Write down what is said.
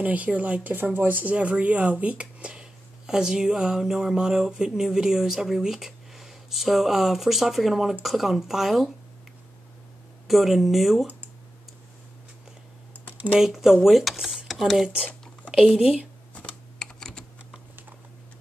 Gonna hear like different voices every week. As you know our motto, new videos every week. So first off, you're gonna want to click on File, go to New, make the width on it 80.